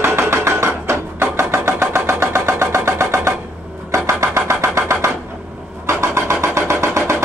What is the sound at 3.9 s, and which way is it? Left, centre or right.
Vehicle, right.